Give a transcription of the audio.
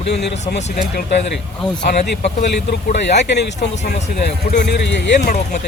ಕುಡಿಯುವ ನೀರು ಸಮಸ್ಯೆ ಇದೆ ಅಂತ ಹೇಳ್ತಾ ಇದ್ರಿ. ಆ ನದಿ ಪಕ್ಕದಲ್ಲಿ ಇದ್ರೂ ಕೂಡ ಯಾಕೆ ನೀವು ಇಷ್ಟೊಂದು ಸಮಸ್ಯೆ ಇದೆ? ಕುಡಿಯುವ ನೀರು ಏನ್ ಮಾಡ್ಬೇಕು ಮತ್ತೆ?